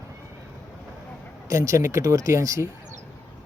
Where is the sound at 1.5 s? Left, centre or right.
Right.